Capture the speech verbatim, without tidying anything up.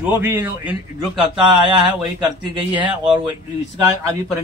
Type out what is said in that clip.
जो भी इन, जो करता आया है वही करती गई है और इसका अभी।